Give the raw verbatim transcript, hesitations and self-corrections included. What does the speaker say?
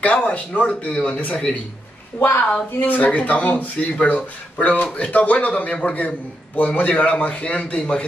Cabash Norte de Vanessa Jerí. O sea Wow, tienen una que estamos, sí, pero, pero está bueno también porque podemos llegar a más gente y más gente.